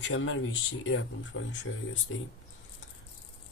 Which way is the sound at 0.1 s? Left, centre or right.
Left.